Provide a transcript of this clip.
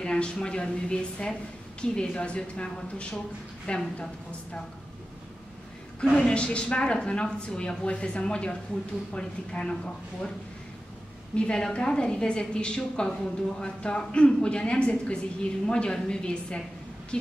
Magyar művészek, kivéve az 56-osok, bemutatkoztak. Különös és váratlan akciója volt ez a magyar kultúrpolitikának akkor, mivel a kádári vezetés joggal gondolhatta, hogy a nemzetközi hírű magyar művészek.